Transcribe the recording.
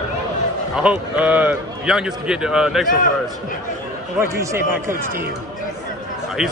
I hope youngest can get the next one for us. What can you say about Coach Teeter? He's